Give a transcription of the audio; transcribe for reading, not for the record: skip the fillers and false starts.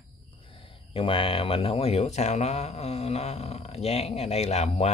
Nhưng mà mình không có hiểu sao nó dán ở đây là.